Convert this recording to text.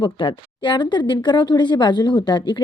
बघतात. त्यानंतर दिनकरराव थोडेसे बाजूला होतात. इकडे.